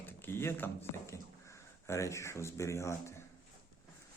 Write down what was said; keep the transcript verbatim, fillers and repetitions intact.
Такі є там всякі речі, що зберігати.